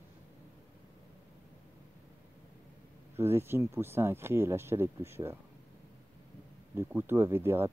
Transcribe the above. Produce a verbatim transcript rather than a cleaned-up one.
Joséphine poussa un cri et lâcha l'éplucheur. Le couteau avait dérapé.